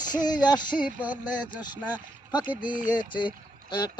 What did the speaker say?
আসি আসি বলে জোসনা ফাঁকি দিয়েছে।